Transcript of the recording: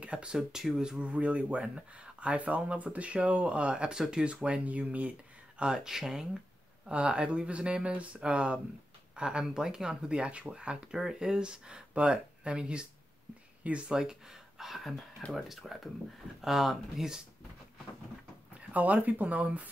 Episode 2 is really when I fell in love with the show. Episode 2 is when you meet Chang, I believe his name is. I'm blanking on who the actual actor is, but I mean, he's like, how do I describe him? He's a lot of people know him.